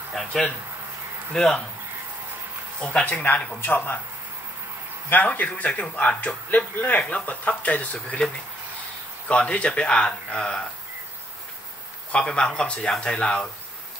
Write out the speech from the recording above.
อย่างเช่น เรื่อง องค์การเชียงนาเนี่ยผมชอบมาก งานของเกียรติภูมิศักดิ์ที่ผมอ่านจบเล่มแรกแล้วประทับใจสุดๆก็คือเล่มนี้ ก่อนที่จะไปอ่าน ความเป็นมาของความสยามไทยลาว